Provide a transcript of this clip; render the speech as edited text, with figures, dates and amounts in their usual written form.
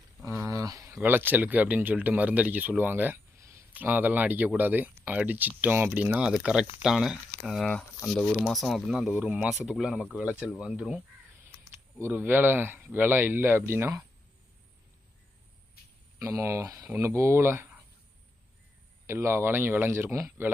விளைச்சலுக்கு அப்படின்னு சொல்லிட்டு மருந்தடிக்க சொல்லுவாங்க. அதெல்லாம் அடிக்கக்கூடாது. அடிச்சிட்டோம் அப்படின்னா அது கரெக்டான அந்த ஒரு மாதம் அப்படின்னா அந்த ஒரு மாதத்துக்குள்ளே நமக்கு விளைச்சல் வந்துடும். ஒரு வேளை விலை இல்லை அப்படின்னா நம்ம ஒன்று போல் எல்லா வாழையும் விளைஞ்சிருக்கும். விலை.